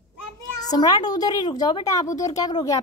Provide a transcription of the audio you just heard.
सम्राट उधर ही रुक जाओ बेटा, आप उधर क्या करोगे आप?